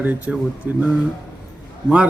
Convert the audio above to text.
आघाडीच्या वतीनं.